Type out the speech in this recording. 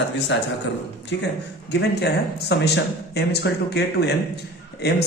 भी साझा कर लो, ठीक है। गिवन क्या है, summation m equal to k to n m।